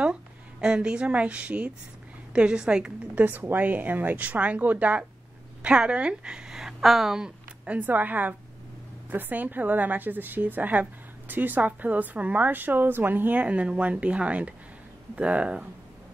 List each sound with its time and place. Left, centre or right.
0.0 s a woman's voice: centre
3.2 s a woman's voice: right